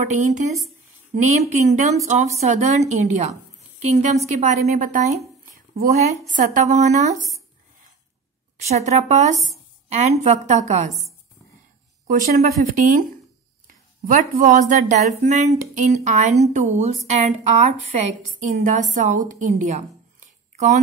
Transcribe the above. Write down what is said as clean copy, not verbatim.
14th is name kingdoms of southern India. Kingdoms के बारे में बताएं, वो है Satavahanas, Kshatrapas and Vakatakas. Question number 15, what was the development in iron tools and artifacts in the South India? कौन